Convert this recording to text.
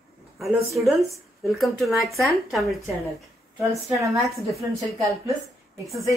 Hello students, welcome to Maths and Tamil channel. 12th standard Maths Differential Calculus exercise.